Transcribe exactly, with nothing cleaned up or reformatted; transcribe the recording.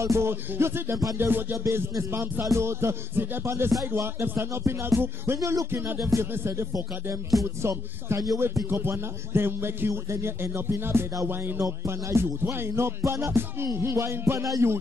Boat. You see them on the road, your business bomb salute. See them on the sidewalk, them stand up in a group. When you looking at them face, me say the fuck of them cute. Some time you will pick up one of them we cute, then you end up in a bed a wine up on a youth, wine up on a mm-hmm, wine on a youth.